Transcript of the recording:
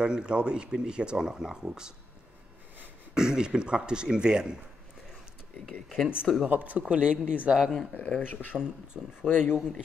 Dann glaube ich, bin ich jetzt auch noch Nachwuchs. Ich bin praktisch im Werden. Kennst du überhaupt so Kollegen, die sagen, schon so in früher Jugend,